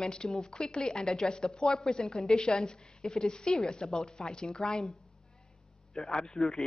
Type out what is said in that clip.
To move quickly and address the poor prison conditions if it is serious about fighting crime. There absolutely.